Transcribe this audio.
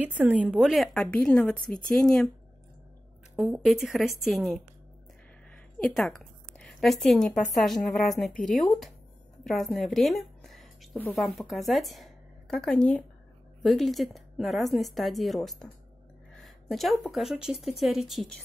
Наиболее обильного цветения у этих растений. Итак, растения посажены в разный период, в разное время, чтобы вам показать, как они выглядят на разной стадии роста. Сначала покажу чисто теоретически.